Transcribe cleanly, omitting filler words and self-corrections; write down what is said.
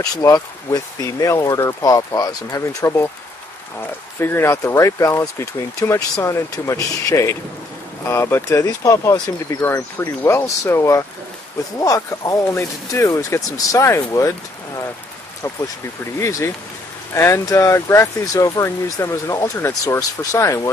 Much luck with the mail order pawpaws. I'm having trouble figuring out the right balance between too much sun and too much shade. But these pawpaws seem to be growing pretty well, so with luck, all I'll need to do is get some scionwood, hopefully should be pretty easy, and graft these over and use them as an alternate source for scionwood.